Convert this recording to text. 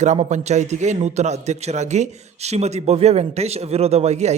ಗ್ರಾಮ ಪಂಚಾಯಿತಿಗೆ ನೂತನ ಅಧ್ಯಕ್ಷರಾಗಿ ಶ್ರೀಮತಿ ಭವ್ಯ ವೆಂಕಟೇಶ್ ಅವಿರೋಧವಾಗಿ.